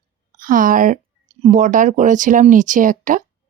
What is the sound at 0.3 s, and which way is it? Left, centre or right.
Speech, right.